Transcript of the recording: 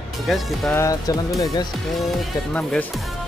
Oke guys, kita jalan dulu ya guys ke gate 6 guys.